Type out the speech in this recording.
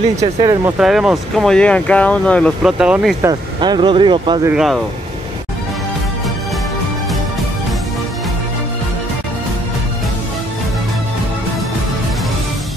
Lince les mostraremos cómo llegan cada uno de los protagonistas al Rodrigo Paz Delgado.